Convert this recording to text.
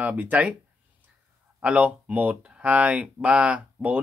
bị cháy. Alo, 1 2 3 4.